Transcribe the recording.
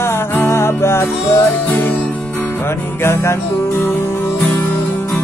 Sahabat pergi meninggalkanku.